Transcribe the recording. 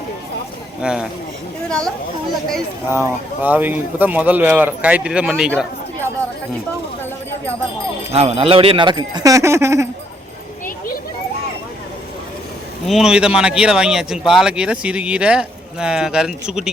ஆ. இது நல்லா உள்ள டைல்ஸ். ஆமாம், பாவிங்களுக்கு இப்போ தான் முதல் வியாபாரம். காயத்ரி தான் பண்ணிக்கிறான். வியாபாரம் கண்டிப்பா உங்களுக்கு நல்லபடியா வியாபாரம் ஆகும். ஆமாம், நல்லபடியாக நடக்கும். மூணு விதமான கீரை வாங்கியாச்சுங்க. பாலக்கீரை, சிறுகீரை, சுக்குட்டி.